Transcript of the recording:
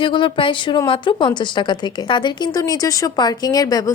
যেগুলোর প্রাইস শুরু মাত্র 50 টাকা থেকে। তাদের কিন্তু নিজস্ব পার্কিং এর ব্যবস্থা।